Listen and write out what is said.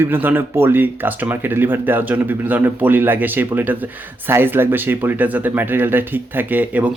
বিভিন্ন ধরনের পলি কাস্টমারকে ডেলিভারি দেওয়ার জন্য বিভিন্ন ধরনের পলি লাগে, সেই পলিটার সাইজ লাগবে, সেই পলিটার যাতে ম্যাটেরিয়ালটা ঠিক থাকে এবং।